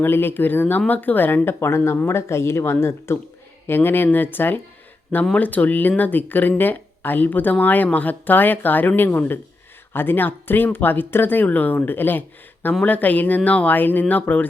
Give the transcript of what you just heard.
നിങ്ങളിലേക്ക് വരുന്നത്. നമുക്ക് വരേണ്ട പണം നമ്മുടെ കയ്യിൽ വന്നെത്തും. എങ്ങനെയെന്ന് വെച്ചാൽ നമ്മൾ ചൊല്ലുന്ന ദിക്റിന്റെ അത്ഭുതമായ മഹത്തായ കാരുണ്യം കൊണ്ട്, അതിന് അത്രയും പവിത്രതയുള്ളതുകൊണ്ട് അല്ലേ? നമ്മളെ കയ്യിൽ നിന്നോ വായിൽ നിന്നോ പ്രവൃത്തി.